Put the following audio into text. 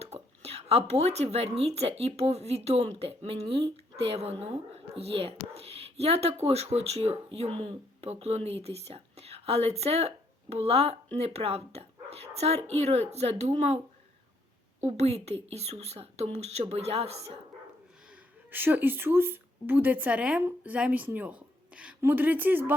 А потім верніться і повідомте мені, де воно є. Я також хочу йому поклонитися. Але це була неправда. Цар Ірод задумав убити Ісуса, тому що боявся, що Ісус буде царем замість нього. Мудреці з